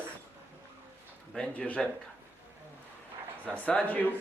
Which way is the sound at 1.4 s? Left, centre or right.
Centre.